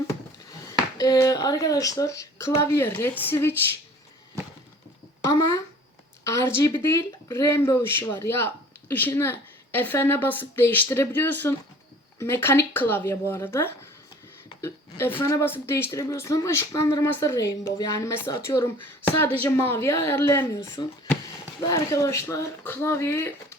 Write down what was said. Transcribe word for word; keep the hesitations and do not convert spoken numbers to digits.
Ee, arkadaşlar klavye red switch ama R G B değil, rainbow ışığı var. Ya ışığını F N'e basıp değiştirebiliyorsun. Mekanik klavye bu arada. F N'e basıp değiştirebiliyorsun ama ışıklandırması rainbow. Yani mesela atıyorum sadece maviye ayarlayamıyorsun. Ve arkadaşlar klavyeyi